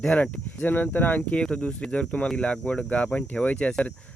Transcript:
ध्यानात ठेवा. त्याच्यानंतर आणखी एक दुसरी, जर तुम्हाला लागवड गाभण ठेवायची असेल.